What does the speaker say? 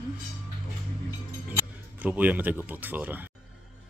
Próbujemy tego potwora.